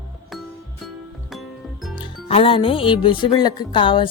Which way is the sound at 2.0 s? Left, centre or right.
Centre.